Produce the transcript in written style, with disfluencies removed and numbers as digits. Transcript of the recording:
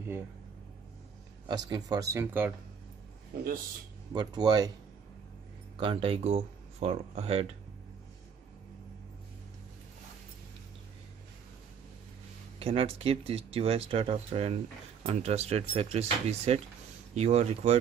Here asking for SIM card. Yes. But why can't I go for ahead? Cannot skip this device start after an untrusted factory reset. You are required.